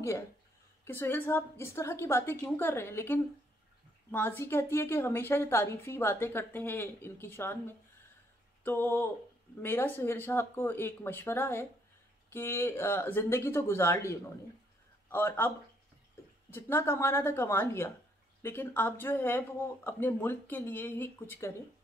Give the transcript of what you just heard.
गया कि सुहेल साहब इस तरह की बातें क्यों कर रहे हैं, लेकिन माजी कहती है कि हमेशा ये तारीफ़ी बातें करते हैं इनकी शान में। तो मेरा सुहेल साहब को एक मशवरा है कि ज़िंदगी तो गुजार ली उन्होंने और अब जितना कमाना था कमा लिया, लेकिन अब जो है वो अपने मुल्क के लिए ही कुछ करें।